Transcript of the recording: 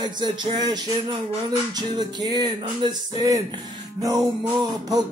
Bags of trash and I'm running to the can. Understand? No more poker.